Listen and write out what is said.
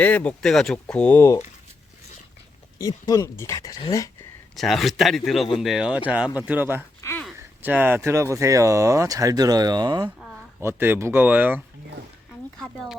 목대가 좋고 이쁜. 네가 들을래? 자, 우리 딸이 들어본대요. 자, 한번 들어봐. 자, 들어보세요. 잘 들어요. 어때요? 무거워요? 아니, 가벼워.